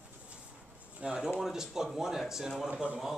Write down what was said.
Now I don't want to just plug one x in, I want to plug them all.